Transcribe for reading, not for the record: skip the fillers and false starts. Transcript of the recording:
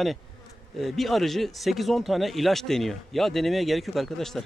Yani bir arıcı 8-10 tane ilaç deniyor. Ya denemeye gerek yok arkadaşlar.